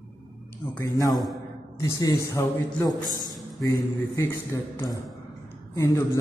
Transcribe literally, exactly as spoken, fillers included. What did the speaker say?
Okay, now this is how it looks when we fix that uh, end of